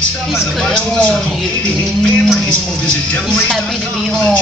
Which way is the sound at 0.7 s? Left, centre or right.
Centre.